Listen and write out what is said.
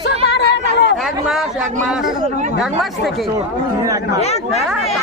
এক মাস, এক মাস, এক মাস থেকে। হ্যাঁ।